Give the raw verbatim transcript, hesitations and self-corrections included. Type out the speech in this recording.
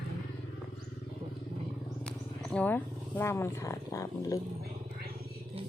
โอ้ยรากมันขาดรากมันลึก